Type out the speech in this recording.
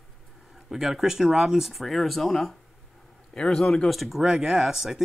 We got a Christian Robinson for Arizona. Arizona goes to Greg S. I think.